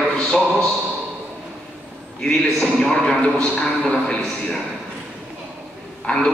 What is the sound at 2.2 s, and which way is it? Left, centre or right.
A man's voice, centre.